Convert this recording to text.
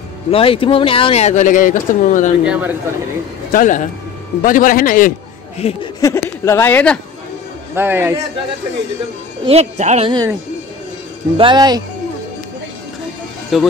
ल है, तिम्रो पनि आउने आयो कहिले काहीँ, कस्तो मोमो। चल बजी परेको छैन ए। ल बाई है त, by by guys. एक झाड हान्छ नि, बाई बाई।